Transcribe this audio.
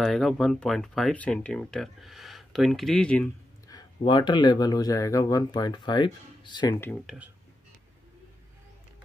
आएगा 1.5 सेंटीमीटर। तो increase in water level हो जाएगा 1.5 सेंटीमीटर।